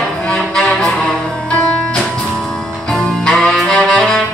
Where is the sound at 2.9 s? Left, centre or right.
Centre.